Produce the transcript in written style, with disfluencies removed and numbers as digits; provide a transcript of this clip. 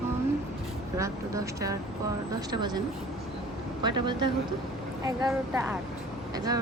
এখন রাত 10টার পর, 10টা বাজে না, কয়টা বাজে দেখো তো? 11টা 8। 11।